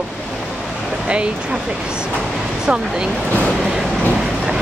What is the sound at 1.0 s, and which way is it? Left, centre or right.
Speech, centre.